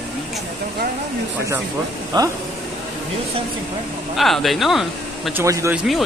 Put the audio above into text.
Tem um cara lá, 1150. Hã? 1150. Ah, daí não, né? Mas tinha uma de 2.000.